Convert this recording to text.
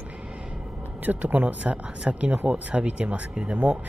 ちょっとこの先の方錆びてますけれども、